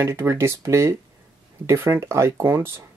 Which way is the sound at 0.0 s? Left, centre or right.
Right.